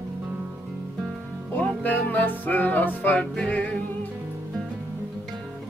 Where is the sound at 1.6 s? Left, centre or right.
Left.